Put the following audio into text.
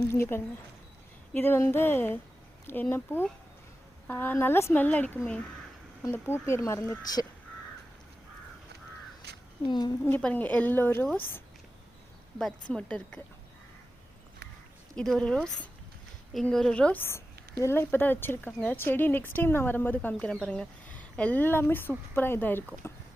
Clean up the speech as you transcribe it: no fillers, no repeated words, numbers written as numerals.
இங்கே பாருங்கள், இது வந்து என்ன பூ? நல்ல ஸ்மெல் அடிக்குமே, அந்த பூ பேர் மறந்துடுச்சு. இங்கே பாருங்கள், yellow rose puts மட்டும் இருக்குது. இது ஒரு ரோஸ், இங்கே ஒரு ரோஸ். இதெல்லாம் இப்போ தான் வச்சுருக்காங்க செடி. நெக்ஸ்ட் டைம் நான் வரும்போது காமிக்கிறேன் பாருங்கள். எல்லாமே சூப்பராக இதாக இருக்கும்.